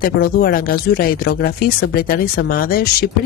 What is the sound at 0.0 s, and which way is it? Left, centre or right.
Speech, left.